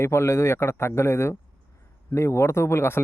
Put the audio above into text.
భయపడలేదు, ఎక్కడ తగ్గలేదు. నీ ఉడతూపులకు అసలు.